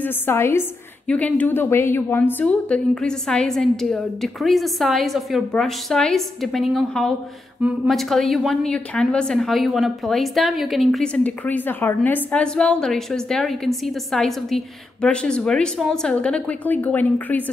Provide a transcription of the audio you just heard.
The size, you can do the way you want to, the increase the size and decrease the size of your brush size depending on how much color you want in your canvas and how you want to place them. You can increase and decrease the hardness as well. The ratio is there. You can see the size of the brush is very small, so I'm gonna quickly go and increase the